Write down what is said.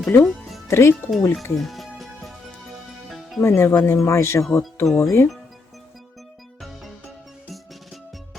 Роблю три кульки. У мене вони майже готові.